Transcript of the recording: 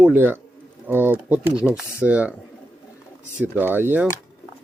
Доволі потужно все сідає.